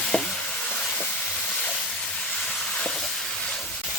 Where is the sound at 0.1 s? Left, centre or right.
Centre.